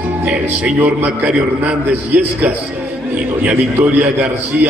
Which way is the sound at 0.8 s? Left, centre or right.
Right.